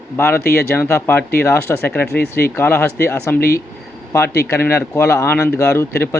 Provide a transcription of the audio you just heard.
Bharatiya Janata party రాష్ట్ర secretary, Shri Kalahasti assembly party convener Kola Anand గారు తిరుపతి.